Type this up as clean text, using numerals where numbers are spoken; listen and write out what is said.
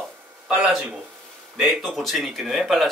빨라지고 내액도 고체이기 때문에 빨라지고.